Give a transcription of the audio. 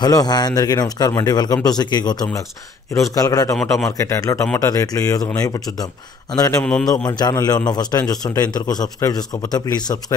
Hello hi అందరికీ నమస్కారం అండి. Welcome to Sikki Gowtham Vlogs. ఈరోజు కలకడ టమాటా మార్కెట్ యార్డ్లో టమాటా రేట్లు ఏ విధంగా ఉన్నాయో ఇప్పుడు చూద్దాం. అందుకంటే ముందు మన ఛానల్లో ఉన్న ఫస్ట్ టైం చూస్తుంటే ఇంతవరకు సబ్స్క్రైబ్ చేసుకోకపోతే ప్లీజ్ సబ్స్క్రైబ్.